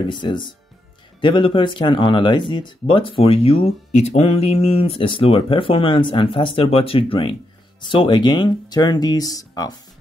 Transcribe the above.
Services. Developers can analyze it, but for you, it only means a slower performance and faster battery drain. So again, turn this off.